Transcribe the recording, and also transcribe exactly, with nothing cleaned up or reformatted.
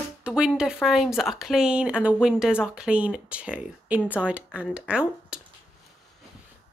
The window frames are clean and the windows are clean too, inside and out.